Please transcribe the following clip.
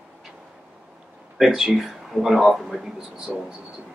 Thanks, Chief. I want to offer my deepest condolences to the